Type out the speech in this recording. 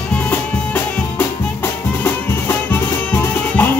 (no speech)